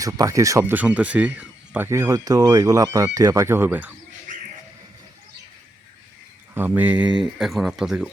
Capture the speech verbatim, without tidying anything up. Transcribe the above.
পাখির শব্দ শুনতেছি, পাখি হয়তো এগুলো আপনার টিয়া পাখি হবে। আমি এখন আপনাদেরকে।